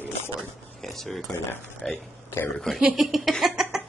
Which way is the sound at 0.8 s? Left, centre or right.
Centre.